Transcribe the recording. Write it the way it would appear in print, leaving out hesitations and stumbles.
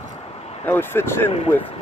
Now it fits in with